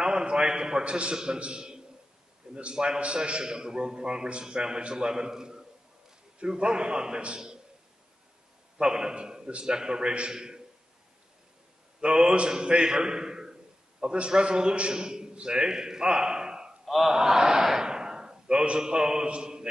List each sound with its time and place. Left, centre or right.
0.0 s a man's voice: right
8.7 s a man's voice: centre
12.0 s a man's voice: right
16.8 s a sound: centre
17.1 s a man's voice: centre